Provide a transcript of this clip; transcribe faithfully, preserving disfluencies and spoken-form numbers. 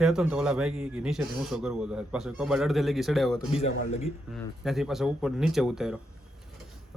હતો ને તો ઓલા ભાઈ કે નીચેથી ઊંચો કરવો હતો, પાછો કબાટ અડધે લગી ચડાવ્યો હતો, બીજા માળ લગી, ત્યાંથી પાછો ઉપર નીચે ઉતાર્યો.